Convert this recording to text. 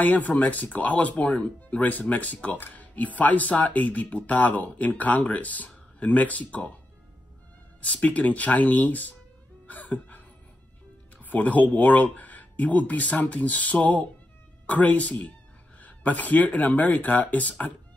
I am from Mexico. I was born and raised in Mexico. If I saw a diputado in Congress in Mexico speaking in Chinese for the whole world, it would be something so crazy. But here in America, it's